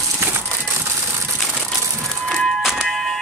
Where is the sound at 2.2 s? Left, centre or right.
Centre.